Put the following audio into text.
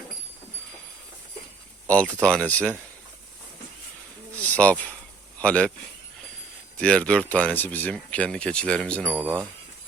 6 tanesi saf Halep. Diğer 4 tanesi bizim kendi keçilerimizin oğlağı.